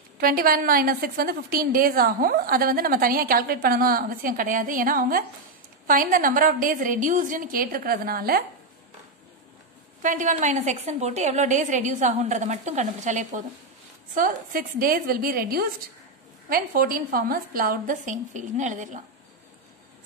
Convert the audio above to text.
21 minus 6 வந்து 15 days ஆகும். அதை வந்து நம்ம தனியாக கால்குலேட் பண்ணணும் அவசியம் கிடையாது. ஏன்னா அவங்க find the number of days ரெடியூஸ்டுன்னு கேட்டிருக்கிறதுனால 21 minus எக்ஸ்ன்னு போட்டு எவ்வளோ டேஸ் ரெடியூஸ் ஆகுன்றதை மட்டும் கண்டுபிடிச்சாலே போதும். So 6 days will be reduced when 14 farmers ploughed the same ஃபீல்டுன்னு எழுதிடலாம்.